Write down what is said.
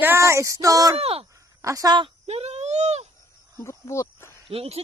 Ya, store. Asa? Naro. But-but.